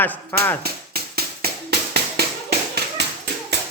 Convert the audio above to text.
Fast, fast.